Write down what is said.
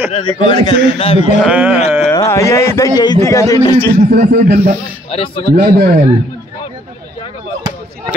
Record कर लेना। हाँ यही देखिए, इसी का दूसरा से धनबाद। अरे बॉल।